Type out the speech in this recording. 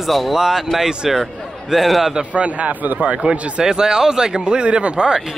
Is a lot nicer than the front half of the park, wouldn't you say? It's like almost like a completely different park.